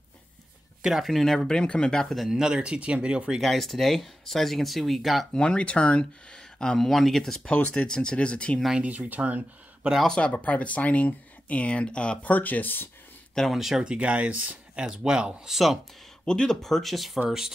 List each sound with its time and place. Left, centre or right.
0.8 s speech: centre
2.0 s speech: centre
2.3 s speech: centre
3.3 s speech: centre
5.3 s speech: centre
6.9 s speech: centre
7.4 s speech: left
7.8 s speech: centre
8.8 s speech: right
10.0 s speech: centre; by 12.9 s left
13.5 s speech: centre
13.8 s speech: right
15.5 s speech: centre
16.3 s speech: centre